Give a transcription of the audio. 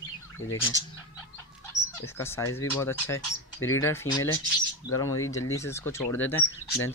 ये देखें, इसका साइज़ भी बहुत अच्छा है, ब्रीडर फीमेल है, गर्म हो रही, जल्दी से इसको छोड़ देते हैं। Then.